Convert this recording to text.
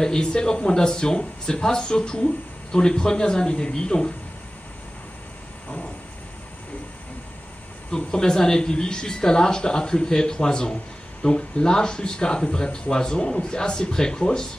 Et cette augmentation, c'est pas surtout dans les premières années de vie, donc premières années de vie jusqu'à l'âge de à peu près 3 ans. Donc l'âge jusqu'à à peu près 3 ans, donc c'est assez précoce.